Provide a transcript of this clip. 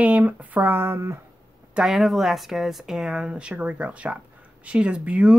Came from Diana Velasquez and the Sugary Girl Shop. She does beautiful.